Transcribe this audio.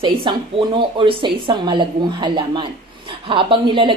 Sa isang puno or sa isang malagong halaman. Habang nilalagay